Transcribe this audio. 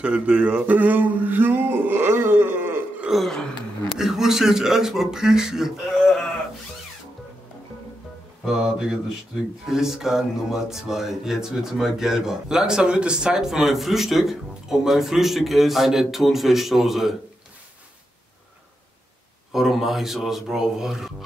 Digga. Ich muss jetzt erstmal pissen. Ah, Digga, das stinkt. Pissgang Nummer 2. Jetzt wird's immer gelber. Langsam wird es Zeit für mein Frühstück. Und mein Frühstück ist eine Thunfischdose. Warum mache ich sowas, Bro? Warum?